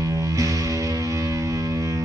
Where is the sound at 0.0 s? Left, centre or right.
Right.